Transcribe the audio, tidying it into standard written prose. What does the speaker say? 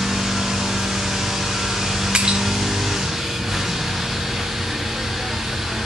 (no speech)